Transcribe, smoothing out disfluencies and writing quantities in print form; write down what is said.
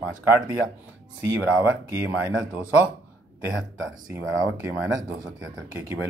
5 काट दिया, c बराबर k minus 273, c बराबर k minus 273, k की वैल्यू।